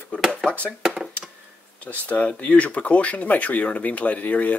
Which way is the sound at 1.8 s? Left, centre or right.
Left.